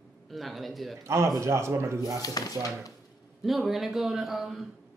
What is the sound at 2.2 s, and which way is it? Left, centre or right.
Dishes, left.